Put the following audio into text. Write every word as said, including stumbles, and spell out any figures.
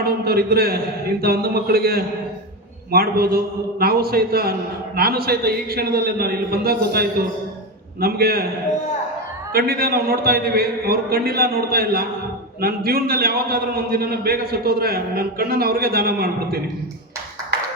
ಮಾಡುವಂಥವ್ರು ಇದ್ದರೆ ಇಂಥ ಅಂಧ ಮಕ್ಕಳಿಗೆ ಮಾಡ್ಬೋದು. ನಾವು ಸಹಿತ, ನಾನು ಸಹಿತ ಈ ಕ್ಷಣದಲ್ಲಿ ನಾನು ಇಲ್ಲಿ ಬಂದಾಗ ಗೊತ್ತಾಯಿತು, ನಮಗೆ ಕಣ್ಣಿದೆ, ನಾವು ನೋಡ್ತಾ ಇದ್ದೀವಿ, ಅವ್ರ ಕಣ್ಣಿಲ್ಲ, ನೋಡ್ತಾ ಇಲ್ಲ. ನನ್ನ ಜೀವನದಲ್ಲಿ ಯಾವತ್ತಾದ್ರೂ ಒಂದಿನ ಬೇಗ ಸತ್ತೋದ್ರೆ ನನ್ನ ಕಣ್ಣನ್ನು ಅವ್ರಿಗೆ ದಾನ ಮಾಡ್ಬಿಡ್ತೀನಿ.